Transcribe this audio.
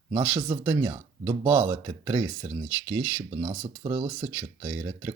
Наше завдання – додати 3 сірнички, щоб у нас утворилося 4 трикутнички.